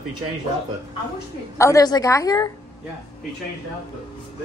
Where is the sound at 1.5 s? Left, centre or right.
Centre.